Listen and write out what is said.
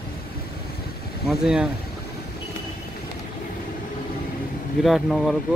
म चाहिँ यहाँ विराटनगरको।